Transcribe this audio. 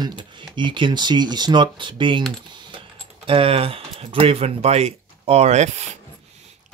You can see it's not being driven by RF.